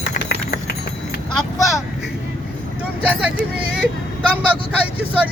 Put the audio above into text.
आप्पा, तुमच्यासाठी मी तंबाखू खायची सोडली.